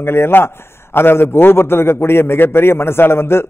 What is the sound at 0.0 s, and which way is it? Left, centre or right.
A man's voice, left.